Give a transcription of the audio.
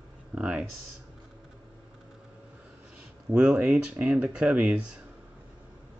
Nice. Will H. and the Cubbies.